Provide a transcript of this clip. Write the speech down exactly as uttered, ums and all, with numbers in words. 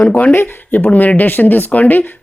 అనుకోండి. ఇప్పుడు మీరు డెసిషన్ తీసుకోండి.